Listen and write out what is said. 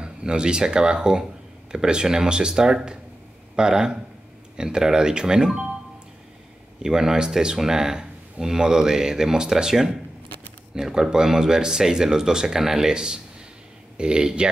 Nos dice acá abajo que presionemos Start para entrar a dicho menú. Y bueno, este es un modo de demostración en el cual podemos ver 6 de los 12 canales ya.